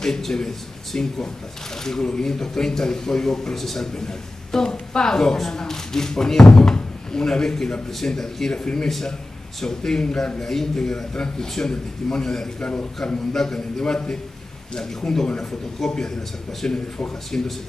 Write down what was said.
Etchevés, sin costas. Artículo 530 del Código Procesal Penal. Todos pagos 2. Acá. Disponiendo, una vez que la presente adquiera firmeza, se obtenga la íntegra transcripción del testimonio de Ricardo Oscar Mondaca en el debate, la que junto con las fotocopias de las actuaciones de foja 170.